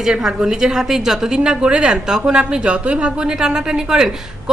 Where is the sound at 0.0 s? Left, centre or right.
Centre.